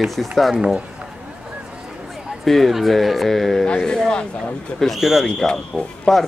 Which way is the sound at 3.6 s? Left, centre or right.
Centre.